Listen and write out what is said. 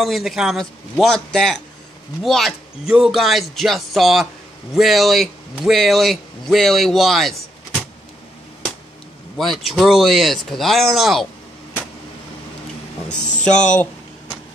Me in the comments what you guys just saw really, really, really was. What it truly is, because I don't know. I'm so